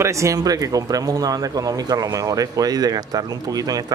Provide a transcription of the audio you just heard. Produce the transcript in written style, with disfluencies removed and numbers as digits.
Siempre que compremos una banda económica, lo mejor es pues de gastarle un poquito en esta.